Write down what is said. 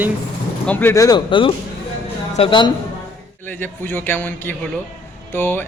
Complete, তাই তো দাদু? সব ডান। যে পুজো কেমন কি হলো তো।